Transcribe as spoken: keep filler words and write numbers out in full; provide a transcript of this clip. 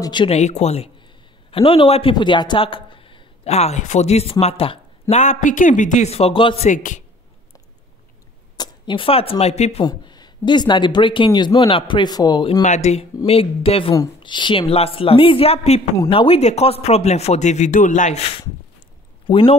The children equally. I no know why people dey attack her for this matter. Na pikin be this, for God's sake. In fact, my people, this na the breaking news. Make una pray for Imade, make devil shame last last. Media people, na we dey cause problem for Davido life. We no.